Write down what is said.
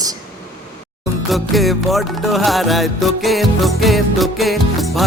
তোকে বড্ড হারায়, তোকে তোকে তোকে।